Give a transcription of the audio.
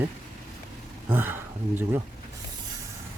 아, 문제고요.